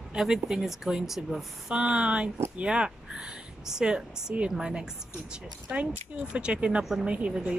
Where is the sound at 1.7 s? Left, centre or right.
Right.